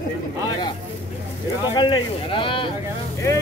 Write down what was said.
पकड़ ले।